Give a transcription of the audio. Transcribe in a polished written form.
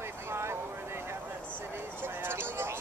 5 where they have that cities by.